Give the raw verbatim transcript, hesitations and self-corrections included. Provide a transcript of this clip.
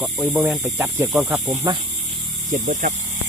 โอ้ยบ่แม่นไปจับเขียดก่อนครับผมมา เขียดเบิดครับ